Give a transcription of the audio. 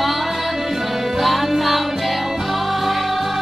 Thời gian sao nhiều.